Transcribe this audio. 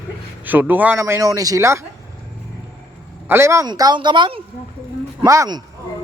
So duha na may ni sila. Alay mang, kaon ka mang? Mang.